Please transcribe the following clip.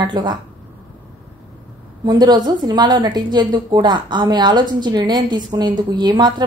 అన్నట్లుగా. ముందు రోజు సినిమాలో నటించేందుకు కూడా ఆమె ఆలోచించి నిర్ణయం తీసుకునేందుకు ఏమాత్రం.